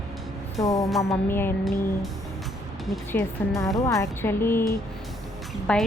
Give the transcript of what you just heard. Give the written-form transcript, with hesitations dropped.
So మా mummy అన్నీ mix చేస్తున్నారు. యాక్చువల్లీ బయట.